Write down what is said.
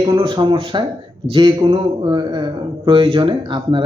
কোনো সমস্যায়, যে কোনো প্রয়োজনে আপনারা।